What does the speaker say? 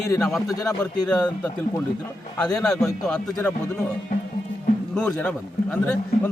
ನಾವು 10 ಜನ ಬರ್ತೀರಾ ಅಂತ ತಿಳ್ಕೊಂಡಿದ್ರು. ಅದೇನಾಗೋಯ್ತು, 10 ಜನ ಬದಲು 100 ಜನ ಬಂದ್ಬಿಟ್ರು. ಅಂದರೆ ಒಂದು.